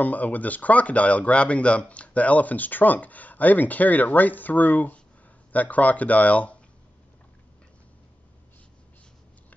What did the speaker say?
With this crocodile grabbing the elephant's trunk. I even carried it right through that crocodile.